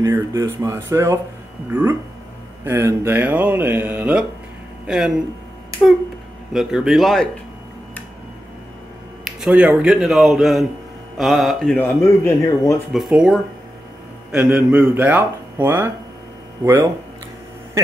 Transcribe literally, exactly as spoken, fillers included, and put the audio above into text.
Engineered this myself. Droop, and down and up and boop, let there be light. So yeah, we're getting it all done. Uh, you know, I moved in here once before and then moved out. Why? Well,